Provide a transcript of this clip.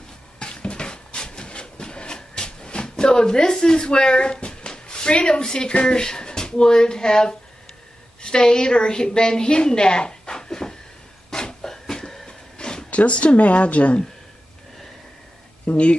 So this is where freedom seekers would have stayed or been hidden at. Just imagine. And you